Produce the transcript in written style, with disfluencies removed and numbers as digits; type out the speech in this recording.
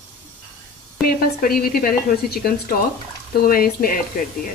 मेरे पास पड़ी हुई थी पहले थोड़ी सी चिकन स्टॉक, तो वो मैंने इसमें ऐड कर दिया।